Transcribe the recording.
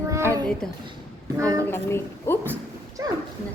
Ah, dito. Oh, malamig. Oops!